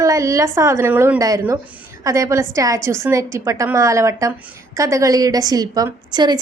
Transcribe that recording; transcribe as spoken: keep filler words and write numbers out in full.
എല്ലാ സാധനങ്ങളും ഉണ്ടായിരുന്നു. അതേപോലെ സ്റ്റാച്യൂസ്, നെറ്റിപ്പട്ടം, മാലവട്ടം, കഥകളിയുടെ ശില്പം, ചെറിയ.